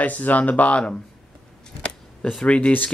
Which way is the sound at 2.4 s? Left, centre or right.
Left.